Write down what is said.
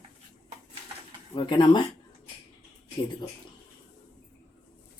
ఓకేనమ్మా, ఇదిగో.